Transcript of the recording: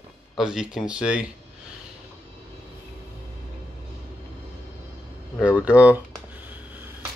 as you can see. There we go.